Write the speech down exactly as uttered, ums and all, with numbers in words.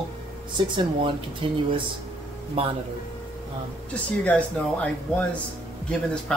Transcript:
six in one continuous monitor. Um, just so you guys know, I was given this product.